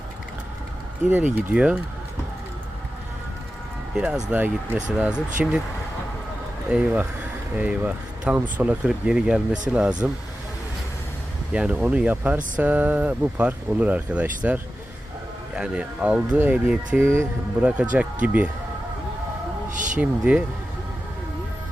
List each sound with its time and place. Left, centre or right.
1.1 s speech: right
3.9 s speech: centre
4.3 s speech: right
4.9 s speech: centre
6.7 s speech: centre
8.9 s speech: centre
11.5 s speech: centre
17.0 s speech: right
17.6 s speech: centre
20.0 s speech: centre